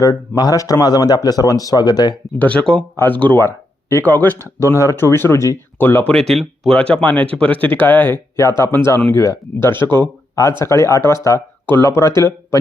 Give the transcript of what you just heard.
महाराष्ट्र माझामध्ये आपल्या सर्वांचं स्वागत आहे. दर्शको, आज गुरुवार 1 ऑगस्ट 2024 रोजी कोल्हापूर येथील पुराच्या पाण्याची परिस्थिती काय आहे हे आता आपण जाणून घेऊया. दर्शको, आज सकाळी 8 वाजता कोल्हापुरातील.